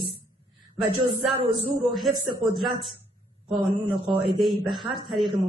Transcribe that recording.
و جز زر و زور و حفظ قدرت قانون و قاعده‌ای به هر طریق.